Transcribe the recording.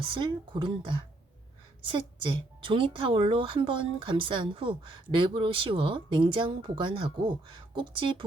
것을 고른다. 셋째, 종이타월로 한번 감싼 후 랩으로 씌워 냉장 보관하고 꼭지.